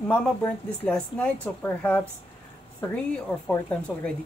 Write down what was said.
Mama burnt this last night, so perhaps 3 or 4 times already.